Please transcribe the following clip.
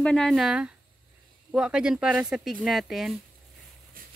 Banana. Kuha ka dyan para sa pig natin.